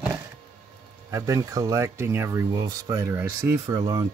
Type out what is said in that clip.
I've been collecting every wolf spider I see for a long